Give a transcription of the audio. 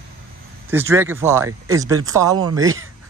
This dragonfly has been following me.